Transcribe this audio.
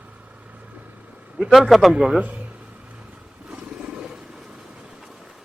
Butelka tam była, wiesz?